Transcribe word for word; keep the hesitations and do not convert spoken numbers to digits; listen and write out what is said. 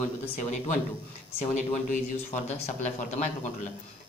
To the seven eight one two. seven eight one two is used for the supply for the microcontroller.